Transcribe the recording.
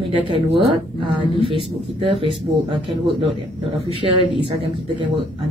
Media Canwork, di Facebook kita, Facebook canwork.official, di Instagram kita canwork.